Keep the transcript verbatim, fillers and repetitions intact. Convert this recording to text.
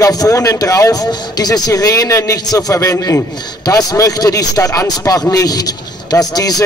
Megafonen drauf, diese Sirenen nicht zu verwenden. Das möchte die Stadt Ansbach nicht, dass diese